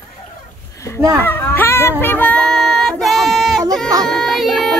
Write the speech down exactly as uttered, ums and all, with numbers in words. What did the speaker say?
Happy birthday to you.